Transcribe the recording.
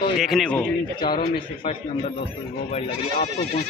देखने को। इन चारों में से फर्स्ट नंबर दोस्तों वो बर्ड लग रही है। आपको कौन?